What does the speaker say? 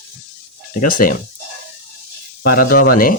ঠিক আছে? পাড়া দেওয়া মানে।